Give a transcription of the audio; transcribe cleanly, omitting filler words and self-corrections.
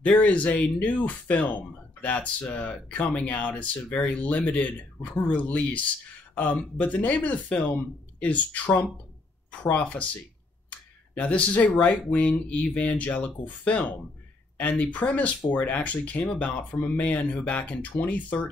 There is a new film that's coming out. It's a very limited release. But the name of the film is Trump Prophecy. Now, this is a right-wing evangelical film, and the premise for it actually came about from a man who back in 2013